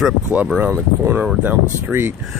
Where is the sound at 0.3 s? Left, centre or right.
Right.